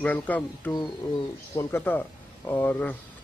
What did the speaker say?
Welcome to Kolkata. और।